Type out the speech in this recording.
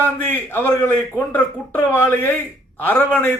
காந்தி அவர்களை கொன்ற குற்றவாளியை அரவணை.